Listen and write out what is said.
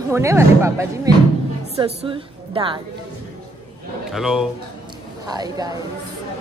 होने वाले पापा जी, मेरे ससुर dad. Hello. Hi guys.